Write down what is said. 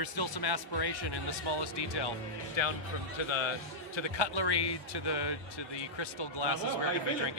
There's still some aspiration in the smallest detail, down from to the cutlery, to the crystal glasses we're going to be drinking.